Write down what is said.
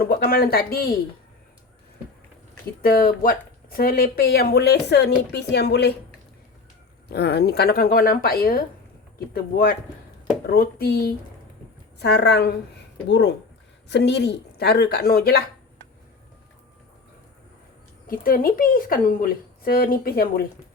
Buatkan malam tadi. Kita buat selepeh yang boleh, senipis yang boleh. Ha, ni kalau kawan-kawan nampak ya. Kita buat roti sarang burung sendiri. Cara Kak Noh je lah. Kita nipiskan boleh. Senipis yang boleh.